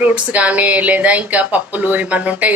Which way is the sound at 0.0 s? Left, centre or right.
Centre.